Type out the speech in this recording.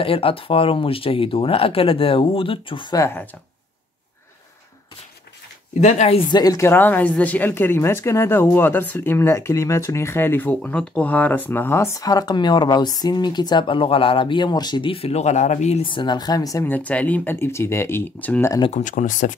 الأطفال مجتهدون. أكل داوود التفاحة. إذا أعزائي الكرام، أعزائي الكريمات، كان هذا هو درس الإملاء كلمات يخالف نطقها رسمها، صفحة رقم 164 من كتاب اللغة العربية مرشدي في اللغة العربية للسنة الخامسة من التعليم الابتدائي. نتمنى أنكم تكونوا استفدتم.